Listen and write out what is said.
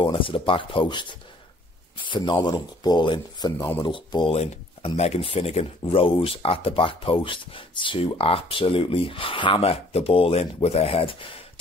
Corner to the back post. Phenomenal ball in, phenomenal ball in. And Megan Finnigan rose at the back post to absolutely hammer the ball in with her head.